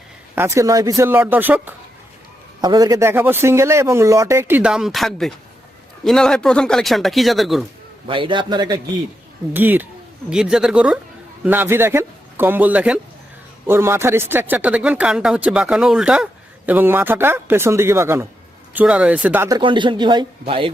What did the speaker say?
আজকে 9 পিসের লট দর্শক আপনাদেরকে দেখাবো সিঙ্গেলে, এবং লটে একটি দাম থাকবে। ইনাল ভাই, প্রথম কালেকশনটা কি জাতের গরু? ভাই, এটা আপনার একটা গির। গির, গির জাতের গরুর নাভি দেখেন, কম্বল দেখেন, ওর মাথার স্ট্রাকচারটা দেখবেন, কানটা হচ্ছে বাঁকানো উল্টা এবং মাথাটা পেছন দিকে বাঁকানো, চূড়া রয়েছে। দাঁতের কন্ডিশন কি ভাই? ভাই।